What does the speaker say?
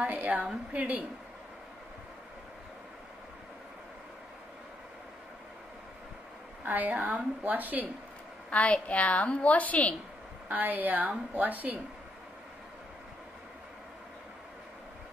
I am feeding. I am washing. I am washing. I am washing.